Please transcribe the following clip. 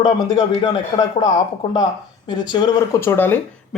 కూడా ముందుగా వీడియోని ఎక్కడా కూడా ఆపకుండా మీరు చివరి వరకు చూడాలి.